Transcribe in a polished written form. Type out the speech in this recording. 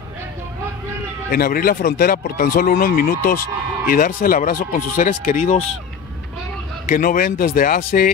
En abrir la frontera por tan solo unos minutos y darse el abrazo con sus seres queridos que no ven desde hace